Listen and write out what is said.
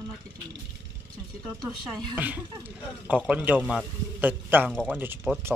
Có con dầu mà tật tàng có con dầu chỉ bớt.